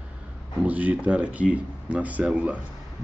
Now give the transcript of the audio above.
Vamos digitar aqui na célula.